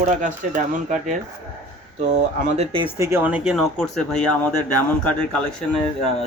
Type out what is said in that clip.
Product আসছে diamond কাটের। তো আমাদের পেজ থেকে অনেকে নক করছে, ভাইয়া আমাদের ডায়মন্ড কাটের কালেকশনের।